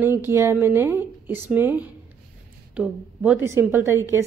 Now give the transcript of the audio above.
नहीं किया है मैंने इसमें, तो बहुत ही सिंपल तरीके।